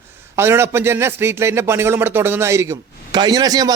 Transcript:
അതിനോടൊപ്പം തന്നെ സ്ട്രീറ്റ് ലൈറ്റിന്റെ പണികളും ഇവിടെ തുടങ്ങുന്നതായിരിക്കും. കഴിഞ്ഞ പ്രാവശ്യം ഞാൻ